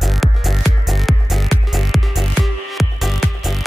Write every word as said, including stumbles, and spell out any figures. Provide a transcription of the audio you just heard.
(no speech)